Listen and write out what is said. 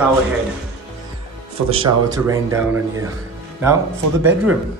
Shower head for the shower to rain down on you. Now for the bedroom.